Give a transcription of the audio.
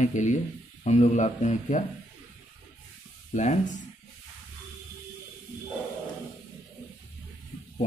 के लिए हम लोग लाते हैं क्या, प्लैंक्स।